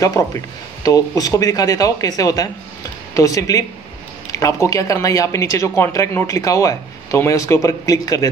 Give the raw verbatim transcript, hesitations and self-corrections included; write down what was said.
का प्रॉफिट। तो उसको भी दिखा देता हूँ कैसे होता है। तो सिंपली आपको क्या करना है, यहाँ पे नीचे जो कॉन्ट्रैक्ट नोट लिखा हुआ है तो मैं उसके ऊपर क्लिक कर देता।